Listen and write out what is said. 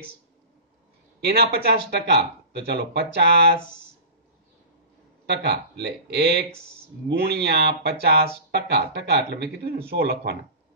એના 50%, તો ચાલો 50% એટલે એક્સ ગુણ્યા 50%, ટકા એટલે મેં કીધું ને 100 લખવાના.